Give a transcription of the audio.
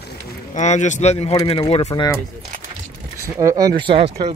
I'm just letting him hold him in the water for now. Undersized cobia.